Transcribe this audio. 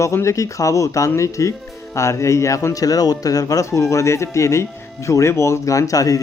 রকম যে কি খাবো তার নেই ঠিক। আর এই এখন ছেলেরা অত্যাচার করা শুরু করে দিয়েছে, ট্রেনেই জোরে বক্স গান চালিয়ে।